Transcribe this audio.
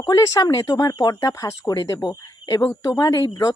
সকলের সামনে তোমার পর্দা ফাঁস করে দেব এবং তোমার এই ব্রত।